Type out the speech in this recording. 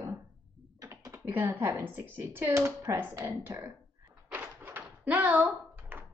We're going to type in 62, press enter. Now,